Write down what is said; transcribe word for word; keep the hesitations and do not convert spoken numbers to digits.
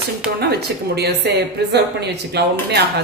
வச்சுக்கிட்டோம்னா வச்சுக்க முடியும். சே ப்ரிசர்வ் பண்ணி வச்சுக்கலாம், ஒன்றுமே ஆகாது.